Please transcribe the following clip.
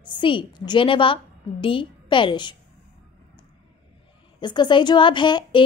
C Geneva, D Paris. इसका सही जवाब है ए।